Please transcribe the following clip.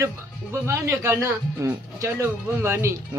Ubamani kana. Chalo ubamani.